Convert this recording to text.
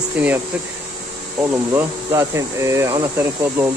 Testini yaptık. Olumlu. Zaten anahtarın kodlu olduğu.